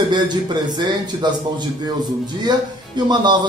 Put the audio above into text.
De presente das mãos de Deus um dia e uma nova